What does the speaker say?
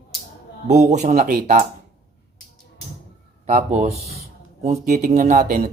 Buo ko siyang nakita. Tapos, kung titingnan natin,